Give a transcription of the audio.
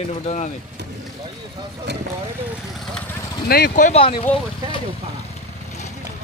डरना नहीं। नहीं, कोई बात नहीं, वो है जो खाना।